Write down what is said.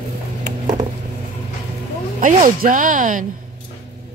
Ayaw dyan.